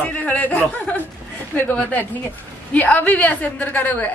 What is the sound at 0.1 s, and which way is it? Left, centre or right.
A woman's voice, left.